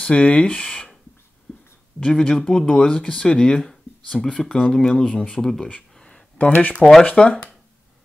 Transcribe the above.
6 dividido por 12, que seria, simplificando, menos 1 sobre 2. Então, resposta.